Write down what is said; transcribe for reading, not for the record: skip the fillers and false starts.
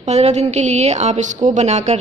15 दिन के लिए आप इसको बनाकर।